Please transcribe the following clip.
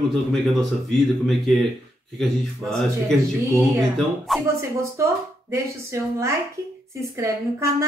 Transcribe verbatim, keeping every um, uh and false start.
Perguntando como é que é a nossa vida, como é que é, o que que a gente faz, o que que a gente compra. Então, se você gostou, deixa o seu like, se inscreve no canal.